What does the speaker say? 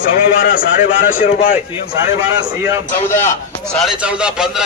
12.25, 1250 रुपये, 12.5 CM, 14, 14.5, 15.